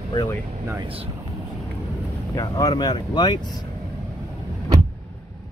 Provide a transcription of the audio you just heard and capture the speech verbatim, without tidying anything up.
Really nice. Got automatic lights.